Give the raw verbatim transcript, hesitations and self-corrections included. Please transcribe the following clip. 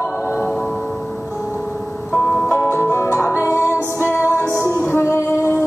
I've been spilling secrets.